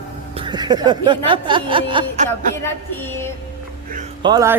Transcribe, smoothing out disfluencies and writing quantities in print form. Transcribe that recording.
เดี๋ยวพี่นาที เดี๋ยวพี่นาที เพราะอะไร